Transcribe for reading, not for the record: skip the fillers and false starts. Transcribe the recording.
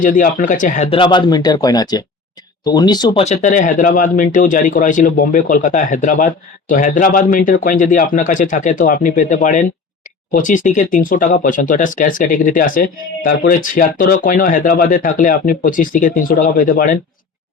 যদি আপনার কাছে হায়দ্রাবাদ মিন্টের কয়েন আছে, তো 1975-এ হায়দ্রাবাদ মিন্টেও জারি করা হয়েছিল, বোম্বে, কলকাতা, হায়দ্রাবাদ। তো হায়দ্রাবাদ মিন্টের কয়েন যদি আপনার কাছে থাকে তো আপনি পেতে পারেন 25 থেকে 300 টাকা পর্যন্ত। এটা স্ক্যাচ ক্যাটাগরিতে আসে। তারপরে 76 কয়েনও হায়দ্রাবাদে থাকলে আপনি 25 থেকে 300 টাকা পেতে পারেন।